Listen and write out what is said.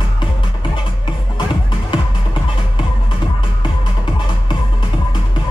(no speech)